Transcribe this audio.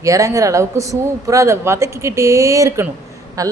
இறங்குற அளவுக்கு சூப்பராக அதை வதக்கிக்கிட்டே இருக்கணும்.